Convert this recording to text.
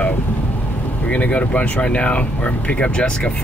We're gonna go to brunch right now. We're gonna pick up Jessica.